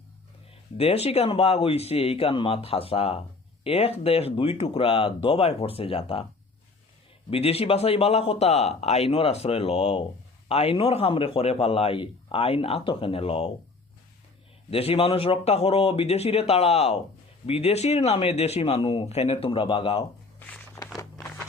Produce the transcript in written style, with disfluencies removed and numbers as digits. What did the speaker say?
দেশ ইখান বাগ অইছে, ইখান মাত হাছা, এক দেশ দুই টুকরা দবায় পড়ছে যাতা। বিদেশি বাছাই বালা কথা, আইনর আশ্রয় লও, আইনর কামরে করে ফালাই, আইন আতো কেনে লও। দেশি মানুষ রক্ষা করো, বিদেশিরে তাড়াও, বিদেশির নামে দেশি মানুষ কেনে তুমরা বাগাও।